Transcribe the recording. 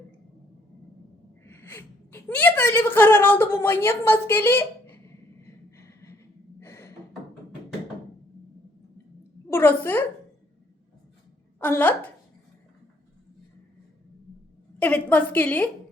Niye böyle bir karar aldı bu manyak maskeli? Burası. Anlat. Evet maskeli.